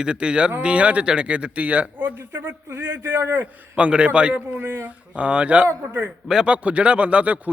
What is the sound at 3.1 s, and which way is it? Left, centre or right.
Speech, right.